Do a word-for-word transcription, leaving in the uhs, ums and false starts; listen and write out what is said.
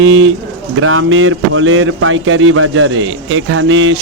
গ্রামের ফলের পাইকারি বাজারে। এখানে।